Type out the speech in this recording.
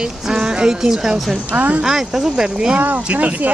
Ah, 18,000. Ah, está súper bien. Wow.